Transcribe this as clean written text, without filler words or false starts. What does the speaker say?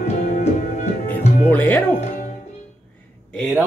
Era un bolero. Era